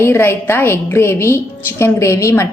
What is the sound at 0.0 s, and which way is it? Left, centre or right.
A woman's voice, left.